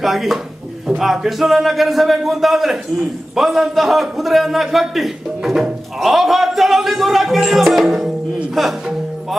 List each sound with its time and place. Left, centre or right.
0.0 s a man's voice: centre